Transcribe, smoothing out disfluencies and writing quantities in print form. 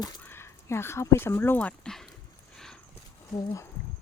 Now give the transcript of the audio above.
อยากเข้าไปสำรวจ โห